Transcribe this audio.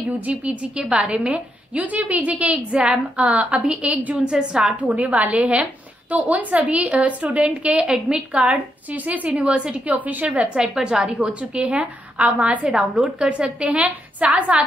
UG PG के बारे में। यूजी पीजी के एग्जाम अभी 1 जून से स्टार्ट होने वाले हैं, तो उन सभी स्टूडेंट के admit card CCS university की ऑफिशियल वेबसाइट पर जारी हो चुके हैं, आप वहां से डाउनलोड कर सकते हैं। साथ साथ।